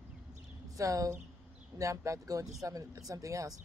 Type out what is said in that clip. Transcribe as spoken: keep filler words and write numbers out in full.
So now I'm about to go into something, something else.